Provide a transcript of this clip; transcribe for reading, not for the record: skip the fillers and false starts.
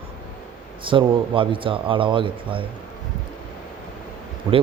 सर्व बाबीचा आढावा घेतला आहे. पुढे.